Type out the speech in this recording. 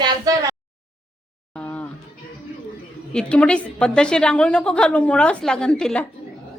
हा. इतकी मोठी पद्धतशीर रांगोळी नको घालू, मोडावंच लागन तिला.